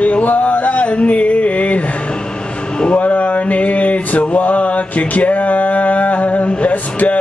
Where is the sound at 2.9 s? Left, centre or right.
Left.